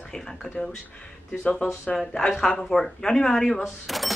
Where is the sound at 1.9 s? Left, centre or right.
Centre.